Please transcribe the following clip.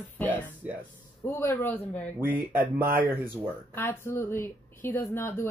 Fan. Yes. Uwe Rosenberg. We admire his work. Absolutely. He does not do